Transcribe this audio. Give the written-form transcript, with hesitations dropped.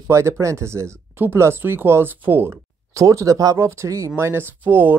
By the parentheses. 2 plus 2 equals 4. 4 to the power of 3 minus 4.